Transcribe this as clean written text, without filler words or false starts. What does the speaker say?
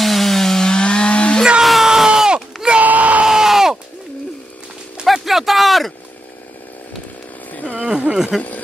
¡No! ¡No! ¡Va a explotar!